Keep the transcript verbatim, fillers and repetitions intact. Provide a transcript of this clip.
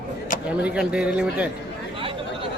American dairy limited.